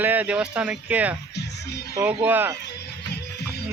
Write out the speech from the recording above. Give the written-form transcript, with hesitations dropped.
ದೇವಸ್ಥಾನಕ್ಕೆ ಹೋಗುವ.